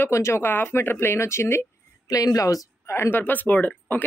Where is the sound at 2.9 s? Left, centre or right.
Left.